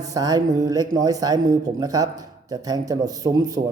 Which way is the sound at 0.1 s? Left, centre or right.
Centre.